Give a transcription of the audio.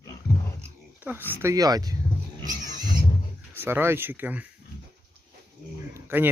Та стоять сарайчики.